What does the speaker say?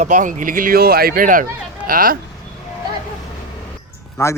పాపం గిలిగిలియో అయిపోయాడు. నాకు.